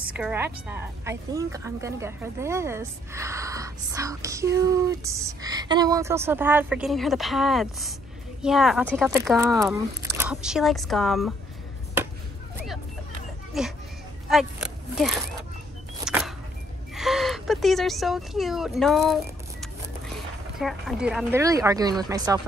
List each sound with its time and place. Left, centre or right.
0.0 s a woman's voice: centre
9.6 s speech: centre
13.5 s speech: centre
14.3 s a sound: centre
16.9 s speech: centre
20.5 s a woman's voice: centre